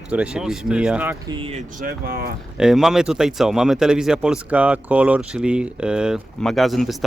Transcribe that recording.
Które się gdzieś mija. Znaki, drzewa. Mamy tutaj co? Mamy Telewizja Polska Kolor, czyli magazyn wystawowy.